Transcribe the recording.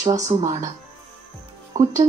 വിശ്വാസവുമാണ്. കുറ്റം.